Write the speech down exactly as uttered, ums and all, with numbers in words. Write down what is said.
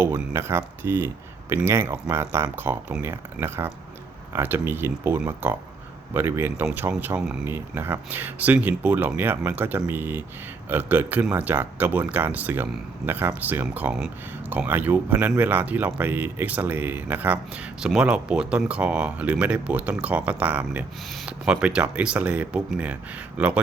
ปูนนะครับที่เป็นแง่งออกมาตามขอบตรงนี้นะครับ อาจจะมีหินปูนมาเกาะบริเวณตรงช่องช่องตรงนี้นะครับ ซึ่งหินปูนเหล่านี้มันก็จะมีเกิดขึ้นมาจากกระบวนการเสื่อมนะครับ เสื่อมของของอายุ เพราะนั้นเวลาที่เราไปเอ็กซเรย์นะครับ สมมติว่าเราปวดต้นคอหรือไม่ได้ปวดต้นคอก็ตามเนี่ย พอไปจับเอ็กซเรย์ปุ๊บเนี่ยเราก็